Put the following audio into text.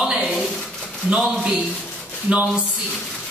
Non-A, non-B, non-C.